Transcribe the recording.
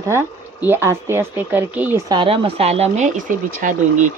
था। ये आस्ते आस्ते करके ये सारा मसाला मैं इसे बिछा दूंगी।